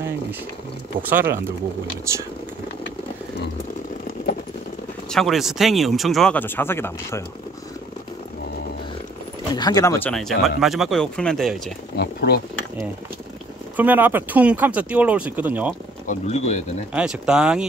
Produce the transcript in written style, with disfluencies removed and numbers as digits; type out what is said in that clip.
독사를 안 들고 오고 이거 참. 참고로 스탱이 엄청 좋아가지고 자석에도 안 붙어요. 한 개 남았잖아요. 이제 마지막 거 이거 풀면 돼요 이제. 아, 풀어. 예. 풀면 앞에 퉁 하면서 뛰어 올라올 수 있거든요. 아, 눌리고 해야 되네. 아니, 적당히.